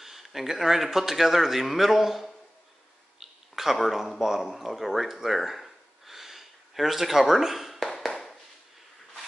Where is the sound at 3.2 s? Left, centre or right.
Centre.